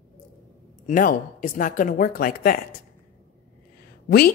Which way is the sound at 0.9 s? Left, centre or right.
Left.